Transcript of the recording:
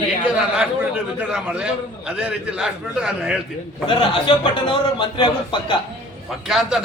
ಹೆಂಗೆ ನಾನು last minute withdraw ಮಾಡಿದೆ, ಅದೇ ರೀತಿ ಲಾಸ್ಟ್ ಮಿನಿಟ್ ನಾನು ಹೇಳ್ತೀನಿ. ಸರ್, ಅಶೋಕ್ ಪಟ್ಟಣ ಅವರು ಮಂತ್ರಿ ಆಗೋದು ಪಕ್ಕ. ಪಕ್ಕ ಅಂತ.